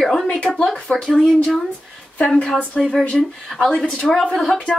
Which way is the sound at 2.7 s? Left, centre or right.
Centre.